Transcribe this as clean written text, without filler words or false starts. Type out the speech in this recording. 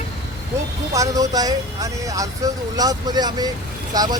खूप खूप आनंद होत आहे आणि हर्ष उल्हासमध्ये आम्ही साहेबांच्या.